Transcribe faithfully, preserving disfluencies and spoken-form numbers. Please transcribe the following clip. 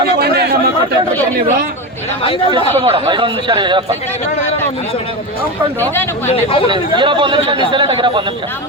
ನೋಡಪ್ಪ, ಇದೊಂದು ನಿಮಿಷ ಇರಪ್ಪ. ಇರಪ್ಪ ಒಂದ್ ನಿಮಿಷ, ನೀ ಸೈಲೆಂಟ್ ಆಗಿರಪ್ಪ ಒಂದ್ ನಿಮಿಷ.